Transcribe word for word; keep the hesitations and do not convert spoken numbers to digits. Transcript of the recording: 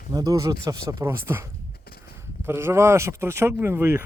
Не дуже це все просто. Переживаю, щоб трачок, блін, виїхав.